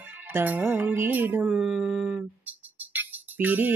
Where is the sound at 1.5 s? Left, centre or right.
Centre.